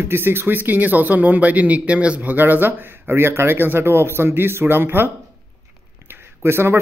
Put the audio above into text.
56, which king is also known by the nickname as Bhagaraja? আৰু ইয়াৰ correct এনচাৰটো option D, Suramfa. Question number